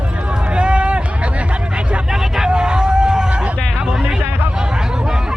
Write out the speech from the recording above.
ดีใจครับผมดีใจครับ